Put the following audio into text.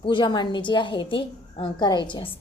पूजा मांडणी जी आहे ती करायची असते.